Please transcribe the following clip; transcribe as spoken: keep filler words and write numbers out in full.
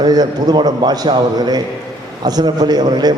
கவிஞர் புதுமடம் பாஷா அவர்களே, அசரப் அலி அவர்களே.